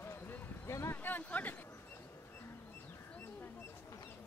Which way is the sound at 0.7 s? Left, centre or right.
Left.